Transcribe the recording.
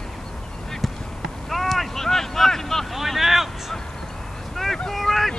Nine, Martin, line out. Move for him.